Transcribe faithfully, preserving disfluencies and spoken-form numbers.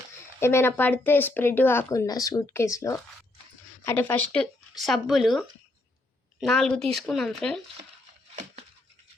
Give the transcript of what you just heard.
ఏమైనా పడితే స్ప్రెడ్ కాకుండా సూట్ కేసులో. అంటే ఫస్ట్ సబ్బులు నాలుగు తీసుకున్నాం ఫ్రెండ్స్.